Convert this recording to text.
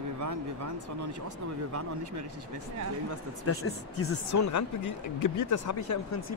Wir waren zwar noch nicht Osten, aber wir waren auch nicht mehr richtig Westen. Ja. Irgendwas dazwischen. Das ist dieses Zonenrandgebiet, das habe ich ja im Prinzip.